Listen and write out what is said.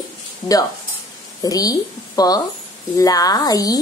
ડ રી પ લા.